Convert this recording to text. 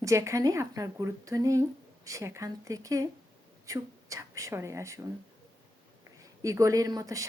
যেখানে আপনার গুরুত্ব নেই সেখান থেকে চুপচাপ সরে আসুন। ঈগলের মতো।